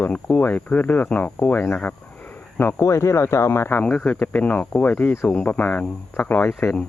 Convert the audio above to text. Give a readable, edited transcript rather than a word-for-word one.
วนกล้วยเพื่อเลือกหน่อกล้วยนะครับ หน่อกล้วยที่เราจะเอามาทำก็คือจะเป็นหน่อกล้วยที่สูงประมาณสัก100 เซน